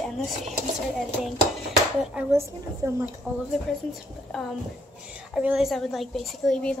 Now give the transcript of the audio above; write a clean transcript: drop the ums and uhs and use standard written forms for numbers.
End this video and start editing, but I was gonna film like all of the presents, but I realized I would like basically be